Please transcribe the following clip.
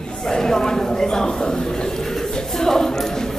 So you are one of the example. So.